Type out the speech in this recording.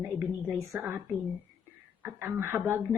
Na ibinigay sa atin at ang habag na